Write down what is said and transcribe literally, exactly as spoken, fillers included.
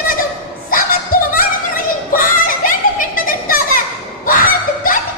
சமத்துவமான முறையில் வாழ வேண்டும் என்பதற்காக வாழ்ந்து காட்டிக்.